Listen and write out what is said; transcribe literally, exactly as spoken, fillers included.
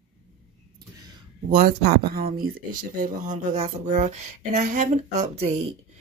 What's poppin', homies? It's your favorite homegirl, Gossip Girl, and I have an update.